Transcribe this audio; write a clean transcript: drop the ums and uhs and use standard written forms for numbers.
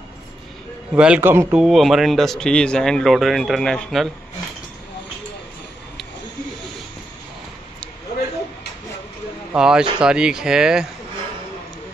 Welcome to Amar Industries and Loader International. आज तारीख है।